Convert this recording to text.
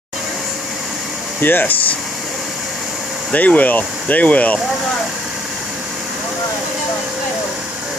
Yes. They will. They will.